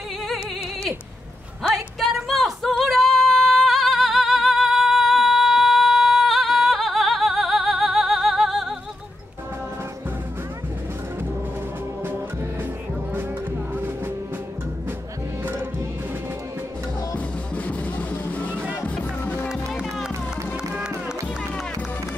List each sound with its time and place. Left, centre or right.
2.0 s a sound: centre
2.8 s music: centre
13.7 s music: right
15.4 s music: right
17.6 s music: left